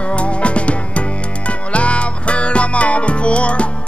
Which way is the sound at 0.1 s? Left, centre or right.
Left.